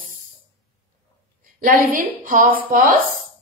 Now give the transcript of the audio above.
La li vinn half past.